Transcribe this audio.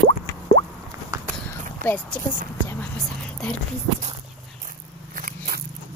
Pues chicos, ya vamos a montar bicicleta.